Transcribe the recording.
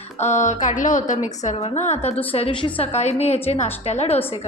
काढलं होतं मिक्सरवर ना. आता दुसऱ्या दिवशी सकाळी मी ह्याचे नाश्त्याला डोसे.